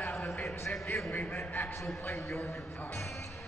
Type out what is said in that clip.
Out of the pit and said, "Here we let Axl play your guitar."